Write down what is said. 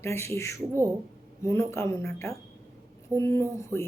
আপনার সেই শুভ মনোকামনাটা পূর্ণ হয়ে।